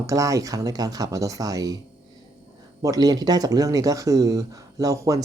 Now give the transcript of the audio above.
กล้าอีกครั้งในการขับมอเตอร์ไซค์ บทเรียนที่ได้จากเรื่องนี้ก็คือ เราควร